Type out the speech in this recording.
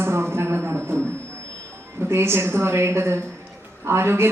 പ്രവർത്തനങ്ങൾ നടത്തുന്നത്. പ്രത്യേകിച്ച് എടുത്തു പറയേണ്ടത് ആരോഗ്യ.